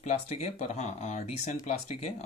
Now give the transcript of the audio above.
Plastic है, पर हाँ डिसेंट प्लास्टिक है।